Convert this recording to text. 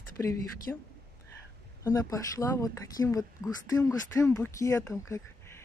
Прививки. Она пошла вот таким вот густым-густым букетом, как